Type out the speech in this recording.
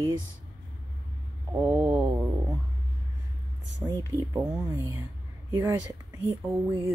Oh, sleepy boy. You guys, he always.